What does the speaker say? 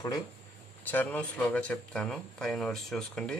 ఇప్పుడు చరణం స్లోగా చెప్తాను, పైన వర్స్ చూసుకోండి.